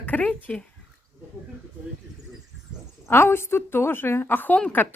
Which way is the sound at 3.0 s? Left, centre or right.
Left.